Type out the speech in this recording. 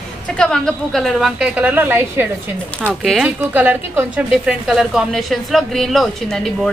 చక్కగా వంగపూ కలర్, వంకాయ కలర్ లో లైట్ షేడ్ వచ్చింది. చిక్కు కలర్ కి కొంచెం different colour combinations లో గ్రీన్ లో వచ్చిందండి. బోర్డర్.